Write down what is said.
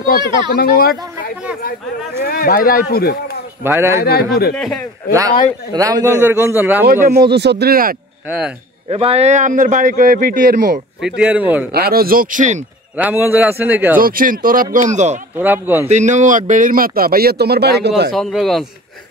কত নং ওয়ার্ড? ভাই রায়পুরের। ভাই রায়পুরের। রামগঞ্জের কোনজন? ওই যে মজু চৌধুরীর হাট। হ্যাঁ। এ ভাই আপনার বাড়ি কই? পিটিএর মোড়। পিটিএর মোড়। আর জকসিন। রামগঞ্জের আছে নাকি? জকসিন তোরাবগঞ্জ। তোরাবগঞ্জ। 3 নং ওয়ার্ড বেড়ির মাথা। ভাইয়া তোমার বাড়ি কোথায়? চন্দ্রগঞ্জ।